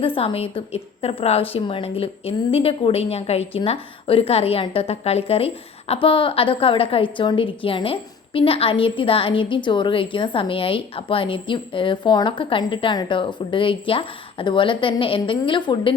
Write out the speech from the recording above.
സമയത്തും എത്ര പ്രാവശ്യം വേണമെങ്കിലും എന്തിന്റെ കൂടെയും ഞാൻ കഴിക്കുന്ന ഒരു കറിയാണ് കേട്ടോ തക്കാളിക്കറി. അപ്പോൾ അതൊക്കെ അവിടെ കഴിച്ചുകൊണ്ടിരിക്കുകയാണ്. പിന്നെ അനിയത്തിയും ചോറ് കഴിക്കുന്ന സമയമായി. അപ്പോൾ അനിയത്തിയും ഫോണൊക്കെ കണ്ടിട്ടാണ് കേട്ടോ ഫുഡ് കഴിക്കുക. അതുപോലെ തന്നെ എന്തെങ്കിലും ഫുഡിന്റെ